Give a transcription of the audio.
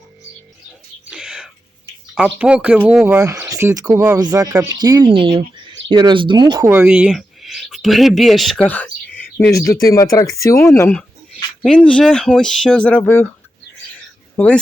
А поки Вова слідкував за коптільнею і роздмухував її в перебіжках між тим атракціоном, він вже ось що зробив.